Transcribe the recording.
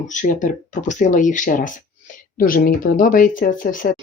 що я пропустила їх ще раз. Дуже мені подобається це все.